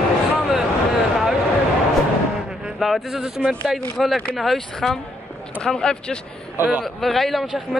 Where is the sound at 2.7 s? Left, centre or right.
Centre.